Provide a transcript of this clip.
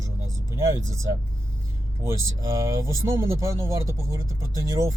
Нас зупиняють за це. Ось, в основному, напевно, варто поговорити про тоніровку.